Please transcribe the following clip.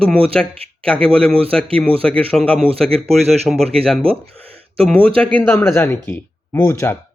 তো মৌচাক কাকে বলে, মৌচাক কি, মৌচাকের সংজ্ঞা, মৌচাকের পরিচয় সম্পর্কে জানবো। তো মৌচাক কিন্তু আমরা জানি কি মৌচাক।